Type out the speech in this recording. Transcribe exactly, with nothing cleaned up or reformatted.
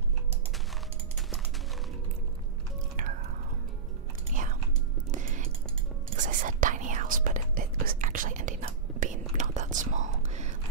Um, yeah. Because I said tiny house, but it, it was actually ending up being not that small.